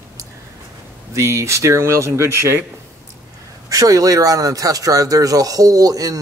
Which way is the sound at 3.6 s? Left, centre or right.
Right.